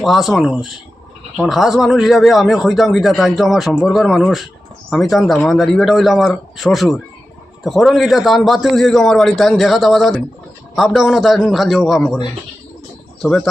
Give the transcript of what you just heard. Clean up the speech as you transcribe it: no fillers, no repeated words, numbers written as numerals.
খাস মানুষ, এখন খাস মানুষ হিসাবে আমি কইতাম কিতা, তাইন তো আমার সম্পর্কর মানুষ, আমি তান দামান, আর ই বেটা অইলো আমার শ্বশুর। তো করইন কিতা, তান বাতিও যে আমার বাড়ি, তাইন দেখা তাওয়া আপ ডাউনও তাইন খালি ও কাম করে। তবে।